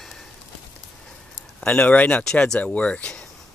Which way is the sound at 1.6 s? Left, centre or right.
Left.